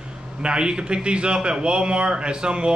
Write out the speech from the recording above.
Now you can pick these up at Walmart, at some